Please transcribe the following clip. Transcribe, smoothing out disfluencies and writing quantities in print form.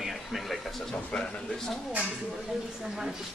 Like as a software analyst. Oh, thank you so much.